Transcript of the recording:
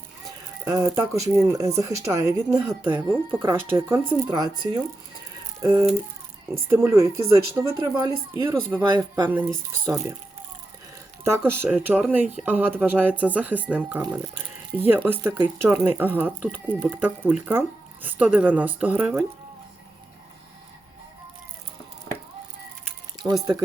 Також він захищає від негативу, покращує концентрацію, стимулює фізичну витривалість і розвиває впевненість в собі. Також чорний агат вважається захисним каменем. Є ось такий чорний агат, тут кубик та кулька, 190 гривень. Ось такий.